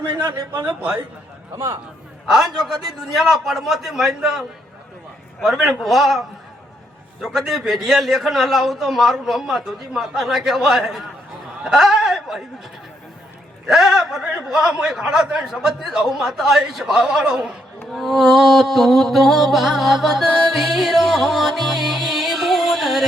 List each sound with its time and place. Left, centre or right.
0.1 s a man's voice: right
0.7 s a man's voice: centre
1.5 s a man's voice: right
3.2 s music: centre
13.7 s music: centre